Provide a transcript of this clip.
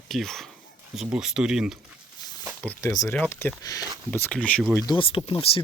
З обох сторін порти зарядки, безключовий доступ на всі.